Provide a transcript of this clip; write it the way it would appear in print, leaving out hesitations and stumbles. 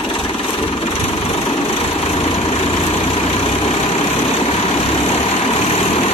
(no speech)